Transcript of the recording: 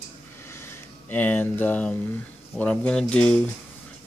And what I'm gonna do